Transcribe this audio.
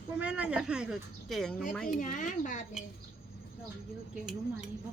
บ่แม่นน่าอยากให้ก็แกงหน่อไม้ เฮ็ดอีหยังบาดนี่ เราเยอะเก่งรู้ไหม